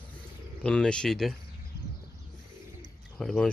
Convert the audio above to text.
Bunun eşiydi. Hayvan.